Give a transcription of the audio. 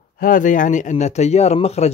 هذا يعني أن تيار مخرج.